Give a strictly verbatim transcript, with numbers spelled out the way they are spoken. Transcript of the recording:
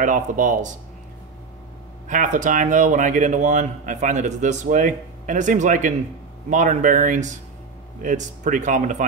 Off the balls. Half the time though, when I get into one, I find that it's this way. And it seems like in modern bearings, it's pretty common to find.